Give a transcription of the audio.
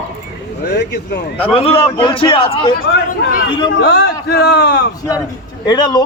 শুভেন্দুদা বলছি আজকে এটা লোক।